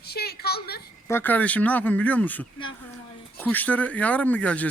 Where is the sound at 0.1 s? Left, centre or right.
Left.